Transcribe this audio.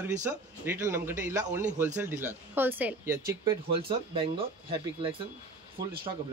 Service retail ನಮ್ಮ ಕಡೆ ಇಲ್ಲ, only wholesale dealer. Wholesale. Chickpet wholesale, Bangalore, Happy Collection, full stock.